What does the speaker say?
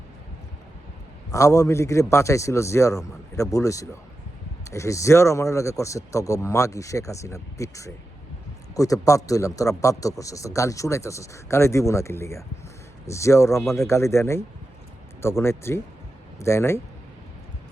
আওয়ামী লীগের বাঁচাইছিল জিয়াউর রহমান, এটা ভুল হয়েছিল। সেই জিয়াউর রহমানের লগে করছে তগ মাগি শেখ হাসিনা পিঠরে। কইতে বাধ্য হইলাম, তোরা বাধ্য করছিস, তো গালি শুনাইতেছিস, গালি দিব না কি লিগা? জিয়াউর রহমানের গালি দেয় নাই তখন নেত্রী দেয় নাই।